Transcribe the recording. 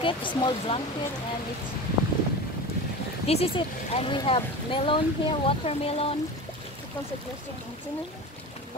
Small blanket, and this is it. And we have melon here, watermelon. Du kannst.